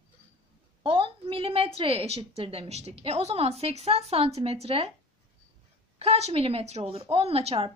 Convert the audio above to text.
10 milimetreye eşittir demiştik. O zaman 80 santimetre kaç milimetre olur? 10 ile çarpalım.